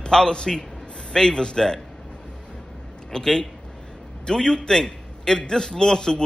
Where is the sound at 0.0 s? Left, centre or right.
Left.